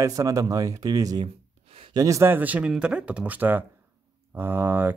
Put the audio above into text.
Надо мной PvZ. Я не знаю, зачем мне интернет, потому что